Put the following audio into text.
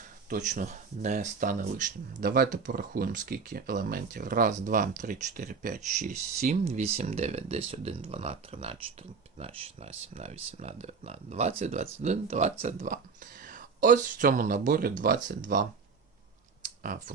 Точно не стане лишнім. Давайте порахуємо, скільки елементів. Раз, 2, 3, 4, 5, 6, 7, 8, 9, 10, 1, 12, 13, 14, 15, 16, 17, 18, 19, 20, 21, 22. Ось в цьому наборі 22.